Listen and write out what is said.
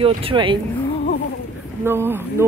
Your train. No.